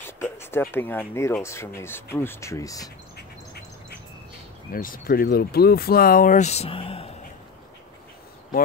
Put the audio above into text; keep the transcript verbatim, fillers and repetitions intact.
Stepping on needles from these spruce trees. There's the pretty little blue flowers. More.